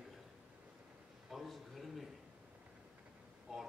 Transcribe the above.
और इस घर में और।